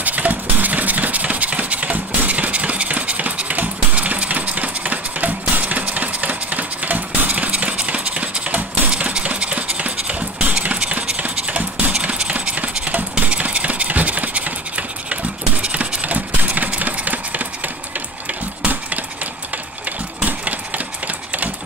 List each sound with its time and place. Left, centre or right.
0.0 s engine: right
20.2 s engine: right